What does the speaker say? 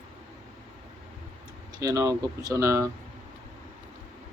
খেয়ে নাও গোপুসোনা।